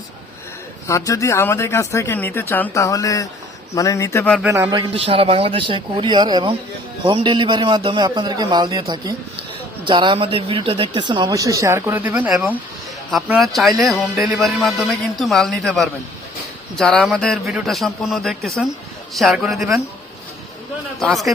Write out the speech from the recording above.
আর যদি আমাদের কাছ থেকে নিতে চান তাহলে মানে নিতে পারবেন। আমরা কিন্তু সারা বাংলাদেশে কুরিয়ার এবং হোম ডেলিভারির মাধ্যমে আপনাদেরকে মাল দিয়ে থাকি। যারা আমাদের ভিডিওটা দেখতেছেন অবশ্যই শেয়ার করে দিবেন এবং আপনারা চাইলে হোম ডেলিভারির মাধ্যমে কিন্তু মাল নিতে পারবেন। যারা আমাদের ভিডিওটা সম্পূর্ণ দেখতেছেন শেয়ার করে দিবেন। তো আজকে।